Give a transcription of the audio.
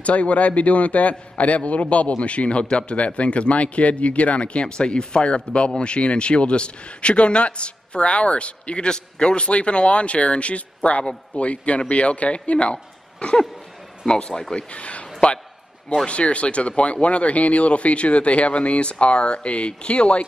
Tell you what I'd be doing with that, I'd have a little bubble machine hooked up to that thing, because my kid, you get on a campsite, you fire up the bubble machine, and she'll go nuts for hours. You could just go to sleep in a lawn chair and she's probably gonna be okay, you know, most likely. But more seriously to the point, one other handy little feature that they have on these are a key-alike.